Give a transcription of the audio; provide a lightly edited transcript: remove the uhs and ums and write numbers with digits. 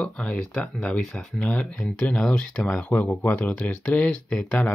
Ahí está David Aznar, entrenador, sistema de juego 4-3-3 de.